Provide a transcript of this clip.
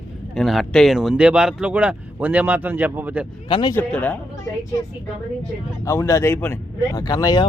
నేను హట్ అయ్యాను. వందే భారత్లో కూడా వందే మాతరం చెప్పకపోతే కన్నయ్య చెప్తాడా? ఉండి అది అయిపోయి. కన్నయ్య.